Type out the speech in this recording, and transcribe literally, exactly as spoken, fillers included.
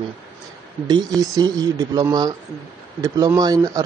में। D E C E diploma, diploma in.